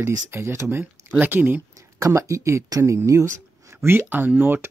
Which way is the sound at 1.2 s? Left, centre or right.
Right.